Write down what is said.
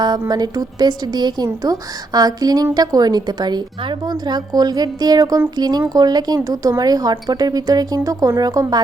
মানে টুথপেস্ট দিয়ে কিন্তু ক্লিনিংটা করে নিতে পারি। আর বন্ধুরা, কোলগেট দিয়ে এরকম ক্লিনিং করলে কিন্তু তোমার এই হটপটের ভিতরে কিন্তু কোনো রকম।